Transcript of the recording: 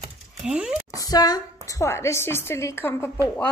Hey. Så tror jeg, det sidste lige kom på bordet.